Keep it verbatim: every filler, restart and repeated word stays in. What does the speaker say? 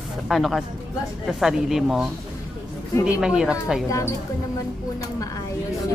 Ano ka sa sarili mo, hindi mahirap sa'yo doon? Gamit ko naman po ng maayos.